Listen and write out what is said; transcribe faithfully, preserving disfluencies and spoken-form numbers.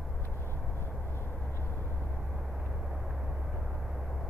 (no speech)